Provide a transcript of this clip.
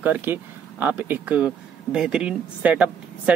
करके आप एक बेहतरीन सेटअप